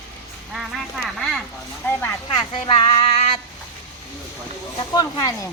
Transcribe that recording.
มามาค่ะ มาใส่บาตรค่ะ ใส่บาตร จะก้นค่ะนี่